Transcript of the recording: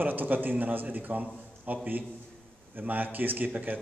Aparatokat innen az Edicam API már kész képeket.